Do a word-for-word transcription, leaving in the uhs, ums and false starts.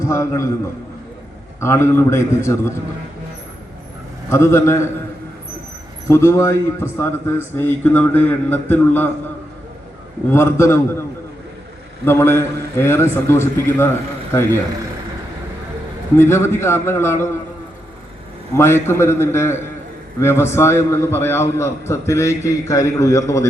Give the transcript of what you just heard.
ഭാഗങ്ങളിൽ നിന്നും ആളുകൾ ഇവിടെ എത്തിച്ചേർന്നിട്ടുണ്ട്. അത് തന്നെ പൊതുവായി ഈ പ്രസ്ഥാനത്തെ സ്നേഹിക്കുന്നവരുടെ എണ്ണത്തിലുള്ള വർധനവും നമ്മളെ ഏറെ സന്തോഷിപ്പിക്കുന്ന കാര്യമാണ്. നിരവധി കാരണങ്ങളാണ് മയക്കുമരുന്നിന്റെ വ്യവസായം എന്ന് പറയാവുന്ന അർത്ഥത്തിലേക്ക് ഈ കാര്യങ്ങൾ ഉയർന്നു വന്നിരിക്കുന്നത്.